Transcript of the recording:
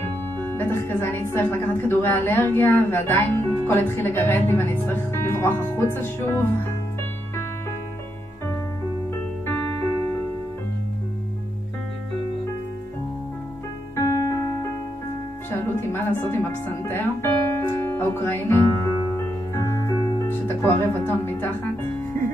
בטח כזה אני אצטרך לקחת כדורי אלרגיה, ועדיין הכל יתחיל לגרד לי ואני אצטרך לברוח החוצה שוב. שאלו אותי מה לעשות עם הפסנתר האוקראיני שתקוע רבע טון מתחת.